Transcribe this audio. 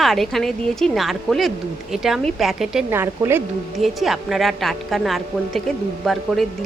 আর এখানে দিয়েছি নারকোলের দুধ। এটা আমি প্যাকেটের নারকোলের দুধ দিয়েছি, আপনারা টাটকা নারকোল থেকে দুধ বার করে।